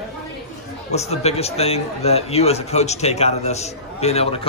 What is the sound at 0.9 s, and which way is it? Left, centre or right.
A man's voice, left.